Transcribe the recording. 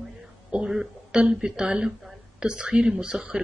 और तलब तालब, तस्खीर मुसख्खर।